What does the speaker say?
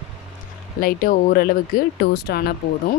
லைட்டாக ஓரளவுக்கு டோஸ்ட் ஆனால் போதும்.